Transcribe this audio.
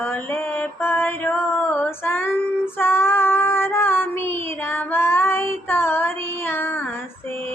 ભલે પર્યો સંસાર, મીરાબાઈ તરિયા છે.